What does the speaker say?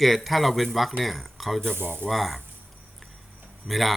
กตถ้าเราเว้นวรรคเนี่ย เขาจะบอกว่า ไม่ได้